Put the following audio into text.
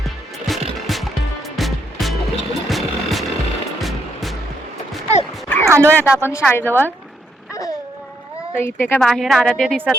आलोय आता आपण शाळेजवळ. तर इथे काय बाहेर आराध्य दिसत.